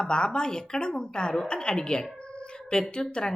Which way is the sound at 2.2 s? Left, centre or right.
Left.